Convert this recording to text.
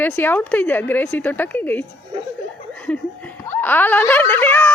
ગ્રેસી out થઈ જાય. ગ્રેસી તો ટકી ગઈ છે. હાલો નંદની.